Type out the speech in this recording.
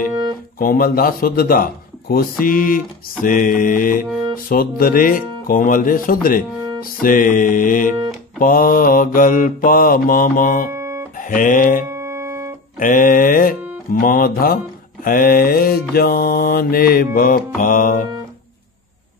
कोमल धा शुद्ध धा, खुशी से शुद्ध रे कोमल रे शुद्ध रे से, पागल पा मामा है, ए माधा ए जाने वफा।